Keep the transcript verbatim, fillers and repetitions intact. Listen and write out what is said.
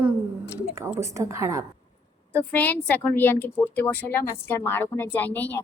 অবস্থা খারাপ। তো ফ্রেন্ডস, এখন রিয়ানকে পড়তে বসালাম। আজকে আর মার ওখানে যাই নাই।